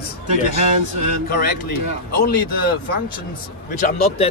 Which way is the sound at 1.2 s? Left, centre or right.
Left.